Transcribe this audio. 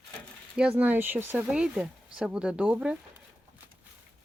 Я знаю, що все вийде, все буде добре.